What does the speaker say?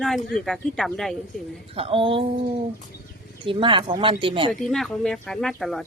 น้อยๆ จั่งซี้ก็คือจำได้จั่งซี้แหม ค่ะ โอ้ ที่มาของมันติแม่ เออ ที่มาของแม่ฝันมาตลอด